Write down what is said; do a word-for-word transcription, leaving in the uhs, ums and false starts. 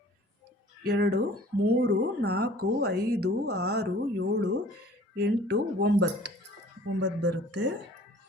ಎರಡು, ಮೂರು, ನಾಲ್ಕು, ಐದು, ಆರು, ಏಳು, ಎಂಟು, ಒಂಬತ್ತು. ಒಂಬತ್ತು ಬರುತ್ತೆ.